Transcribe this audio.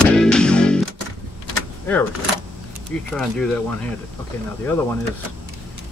There we go. You try and do that one-handed. Okay, now the other one is